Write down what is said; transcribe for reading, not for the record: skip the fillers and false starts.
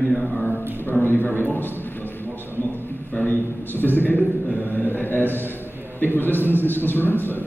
Are apparently very honest, because the locks are not very sophisticated as pick resistance is concerned. So.